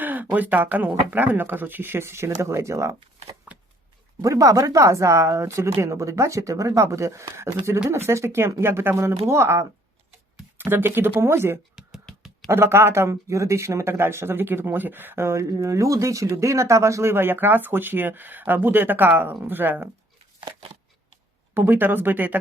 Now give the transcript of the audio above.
Ось так, а ну, правильно кажу, чи щось ще не догледіла. Боротьба за цю людину буде, бачите? Боротьба буде за цю людину, все ж таки, як би там воно не було, а завдяки допомозі адвокатам, юридичним і так далі, завдяки допомозі люди чи людина та важлива, якраз хоч і буде така вже побита, розбита і так.